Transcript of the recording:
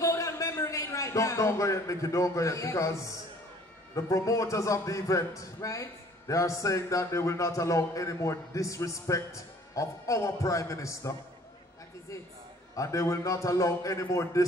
Go down memory lane right now. Don't go yet, Nikki, don't go yet, because the promoters of the event, right, they are saying that they will not allow any more disrespect of our Prime Minister. That is it. And they will not allow any more disrespect.